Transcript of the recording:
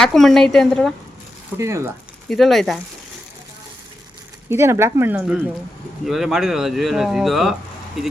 Black ಮಣ್ಣು ಐತೆ ಅಂದ್ರಲ್ಲ? ಕೊಟ್ಟಿದ್ದೀನಲ್ಲ. ಇದ್ರಲ್ಲೂ ಆಯ್ತಾ? ಇದೇನಾ ಬ್ಲ್ಯಾಕ್ ಮಣ್ಣು ಅಂದಿದ್ದು ನೀವು? ಇವೆಲ್ಲ ಮಾಡಿದ್ರಲ್ಲ ಜ್ಯುವೆಲ್ಲರ್ಸ್ ಇದು.